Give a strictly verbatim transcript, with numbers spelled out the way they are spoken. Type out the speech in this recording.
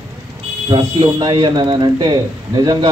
ట్రస్ట్లు ఉన్నాయి అని అంటే నిజంగా.